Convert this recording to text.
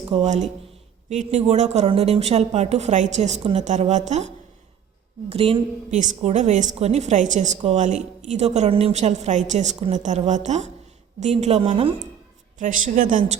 చేసుకోవాలి. వీటిని కూడా ఒక 2 నిమిషాల పాటు ఫ్రై చేసుకున్న తర్వాత గ్రీన్ పీస్ కూడా వేసుకొని ఫ్రై చేసుకోవాలి. ఇది ఒక 2 నిమిషాలు ఫ్రై చేసుకున్న తర్వాత దీంట్లో మనం ఫ్రెష్గా దంచు.